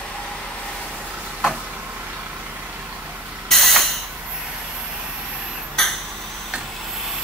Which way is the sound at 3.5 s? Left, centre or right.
Centre.